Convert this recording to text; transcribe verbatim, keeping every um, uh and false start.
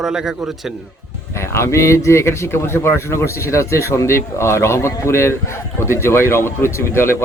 পড়ালেখা করেছেন? হ্যাঁ, আমি যে এখানে শিক্ষা প্রতিষ্ঠানে পড়াশোনা করছি সেটা হচ্ছে সন্দ্বীপ আহ, রহমতপুরের ঐতিহ্যবাহী রহমতপুর উচ্চ বিদ্যালয়ে।